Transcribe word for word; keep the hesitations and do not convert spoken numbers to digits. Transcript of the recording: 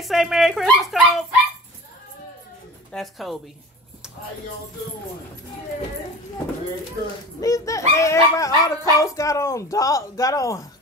Say Merry Christmas, Kobe. That's Kobe. How y'all doing? Merry Christmas. These that, they, everybody, all the Colts got on dog, got on.